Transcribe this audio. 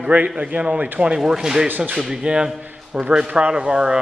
Great. Again, only 20 working days since we began. We're very proud of our